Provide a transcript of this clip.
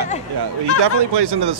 Yeah, he definitely plays into the